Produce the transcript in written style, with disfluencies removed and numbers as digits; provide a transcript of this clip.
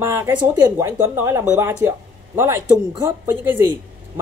Mà cái số tiền của anh Tuấn nói là 13 triệu, nó lại trùng khớp với những cái gì.